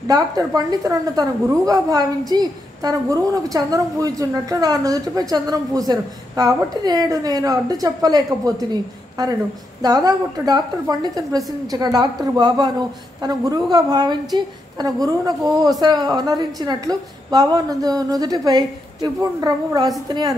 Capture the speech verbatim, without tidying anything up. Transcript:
Doctor పండితు నన్ను తన గురువుగా భావించి తన గురువునకు చందనం పూయుచున్నట్లు నా నుదుటిపై చందనం పూశారు. కాబట్టి నేడు నేను అడ్డు చెప్పలేకపోతుని అనను. దాదాభట్టు డాక్టర్ పండితుని ప్రశ్నించగా డాక్టర్ బాబాను తన గురువుగా భావించి తన గురువునకు ఒనరించినట్లు బాబా నుదు నుదుటిపై త్రిపుండ్రము వ్రాసితిని.